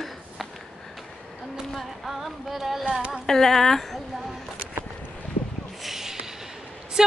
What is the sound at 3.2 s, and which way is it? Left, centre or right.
Speech, centre.